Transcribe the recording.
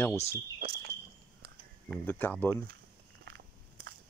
Aussi, donc de carbone.